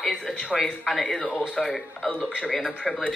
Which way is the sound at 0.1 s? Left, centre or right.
Centre.